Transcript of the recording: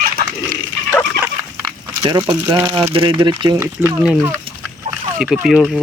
Pero pagka dire-diretso yung itlog niyan, ipupure.